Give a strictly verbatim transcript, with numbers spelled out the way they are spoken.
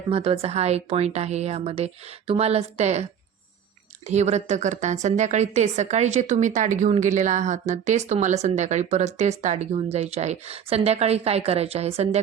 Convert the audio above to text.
महत्त्वाचा हा एक पॉईंट आहे यामध्ये. तुम्हाला त्या हे व्रत करताना संध्याकाळी तेच, सकाळी जे तुम्ही ताट घेऊन गेलेला आहात ना, तेच तुम्हाला संध्याकाळी परत तेच ताट घेऊन जायचे आहे. संध्याकाळी काय करायचे आहे? संध्याकाळी.